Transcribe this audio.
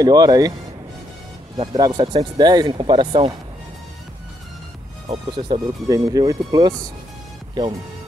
Melhor aí, Snapdragon 710 em comparação ao processador que vem no G8 Plus, que é um